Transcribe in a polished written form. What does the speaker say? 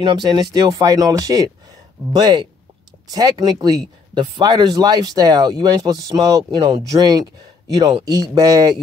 You know what I'm saying? They're still fighting all the shit. But technically, the fighter's lifestyle, you ain't supposed to smoke, you don't drink, you don't eat bad.